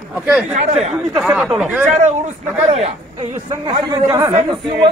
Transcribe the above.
Okey. Saya minta siapa tolong. Cara urus negara ya. You sangat sangat jahat lah. You.